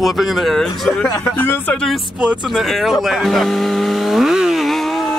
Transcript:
Flipping in the air and shit. He's gonna start doing splits in the air, landing.